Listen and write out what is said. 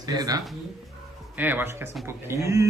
Será? É, eu acho que essa é um pouquinho.